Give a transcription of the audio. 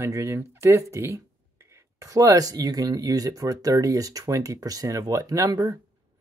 150. Plus, you can use it for 30 is 20% of what number?